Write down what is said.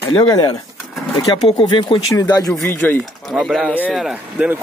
Valeu, galera. Daqui a pouco eu venho continuidade o vídeo aí. Um abraço, galera. Dando